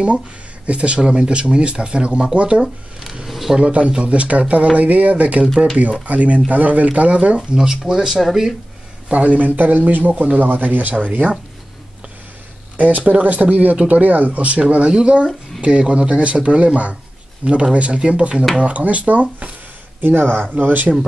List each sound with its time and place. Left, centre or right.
0.7 s speech: right
2.6 s speech: centre
3.3 s zipper: centre
3.5 s speech: right
7.3 s speech: centre
9.1 s a man's voice: right
12.7 s speech: right
20.0 s speech: right
20.5 s a man's voice: right